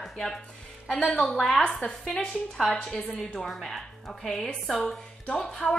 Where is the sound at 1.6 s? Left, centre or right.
Left.